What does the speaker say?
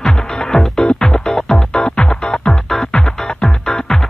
(no speech)